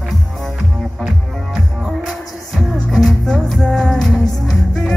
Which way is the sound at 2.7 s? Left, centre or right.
Centre.